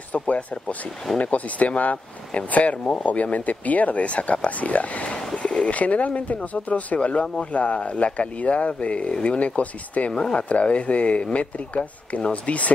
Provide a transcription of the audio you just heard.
Esto pueda ser posible. Un ecosistema enfermo obviamente pierde esa capacidad. Generalmente nosotros evaluamos la calidad de un ecosistema a través de métricas que nos dicen.